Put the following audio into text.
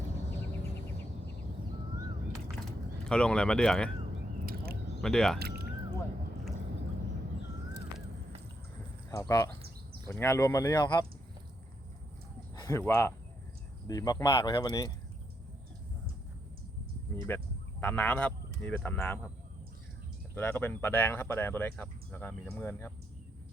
เขาลงอะไรมาเดือไง มาเดือ ครับก็ ผลงานรวมวันนี้ครับ ถือว่า ดีมากๆเลยครับวันนี้ มีเบ็ดตามน้ำนะครับ มีเบ็ดตามน้ำครับ ตัวแรกก็เป็นปลาแดงนะครับปลาแดงตัวเล็กครับ แล้วก็มีน้ำเงินครับ